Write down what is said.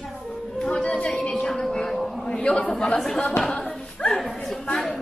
然后真的这一点劲都没有。你又怎么了呢？